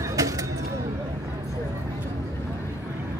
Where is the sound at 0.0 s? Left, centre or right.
Right.